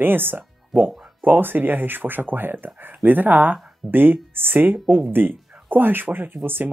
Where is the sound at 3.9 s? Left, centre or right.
Right.